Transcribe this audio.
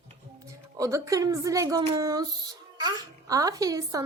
O da kırmızı Legomuz. Aferin sana.